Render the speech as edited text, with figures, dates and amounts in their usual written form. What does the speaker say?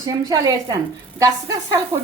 చెంచాలు వేసాను. గసగసాలు.